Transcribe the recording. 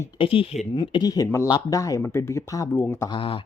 ไอ้ที่เห็นมันรับได้มันเป็นภาพลวงตา